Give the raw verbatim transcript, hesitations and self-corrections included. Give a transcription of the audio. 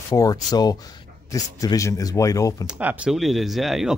Fourth. So this division is wide open. Absolutely it is, yeah. You know,